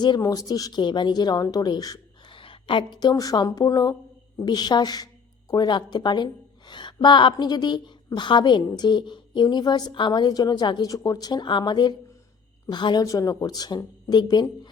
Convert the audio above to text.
নিজের মস্তিষ্কে বা নিজের অন্তরে একদম সম্পূর্ণ বিশ্বাস করে রাখতে পারেন, বা আপনি যদি ভাবেন যে ইউনিভার্স আমাদের জন্য যা কিছু করছেন আমাদের ভালোর জন্য করছেন, দেখবেন।